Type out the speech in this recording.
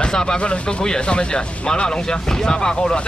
300块阁几个，上面是麻辣龙虾，300块了。